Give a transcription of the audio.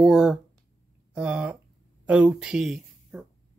Or OT.